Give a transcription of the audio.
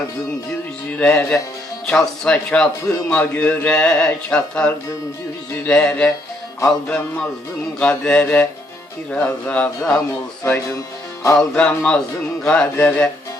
Dürzülere, çatsa çapıma göre çatardım dürzülere, aldanmazdım kadere, biraz adam olsaydım, aldanmazdım kadere.